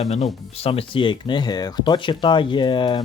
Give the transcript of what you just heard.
Ну, саме з цієї книги. Хто читає.